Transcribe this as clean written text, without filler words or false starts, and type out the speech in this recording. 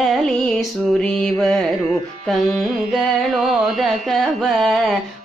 ಸುರಿವರು ಕಂಗಳೋದಕವ.